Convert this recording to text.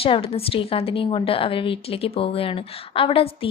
പക്ഷെ അവിടുന്ന് ശ്രീകാന്തിനെയും കൊണ്ട് അവർ വീട്ടിലേക്ക് പോവുകയാണ്. അവിടെ.